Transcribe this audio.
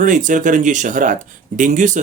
इचलकरंजी शहरात डेंग्यूसह.